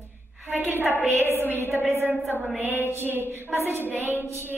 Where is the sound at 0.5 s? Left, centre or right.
Right.